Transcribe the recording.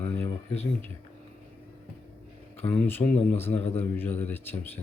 Niye bakıyorsun ki? Kanımın son damlasına kadar mücadele edeceğim seninle.